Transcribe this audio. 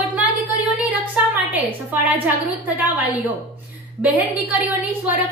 રાજકોટમાં દીકરીઓની રક્ષા માટે સફાળા જાગૃત થતા વાલીઓ. બહેન દીકરીઓની.